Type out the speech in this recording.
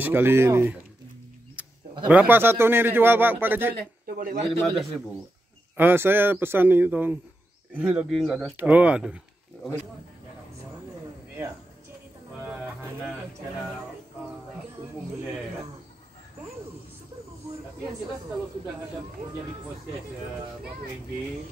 Sekali ini. Berapa satu nih dijual, Pak Keuchik? Ini 15.000. Saya pesan nih, tolong. Ini lagi nggak ada stok. Oh, aduh. Iya. Hana secara umum boleh. Tapi yang jelas kalau sudah ada terjadi proses UNG.